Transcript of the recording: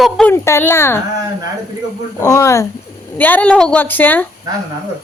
ಉಂಟಲ್ಲ? ನಾಳೆ ಪಿಲಿಗೊಬ್ಬ ಉಂಟು. ಯಾರೆಲ್ಲ ಹೋಗುವ ಅಕ್ಷಯ? ನಾನು.